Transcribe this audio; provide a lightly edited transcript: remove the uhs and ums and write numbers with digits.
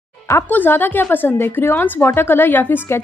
आपको ज्यादा क्या पसंद है, crayons, water colour या फिर स्केच?